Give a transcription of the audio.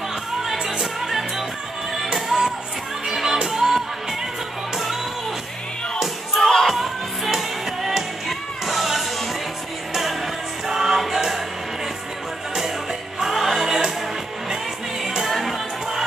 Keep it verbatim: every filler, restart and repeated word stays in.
All that you try to do, I give up and to pull through. So I wanna say thank you, 'cause it makes me that much stronger, makes me work a little bit harder, makes me that much.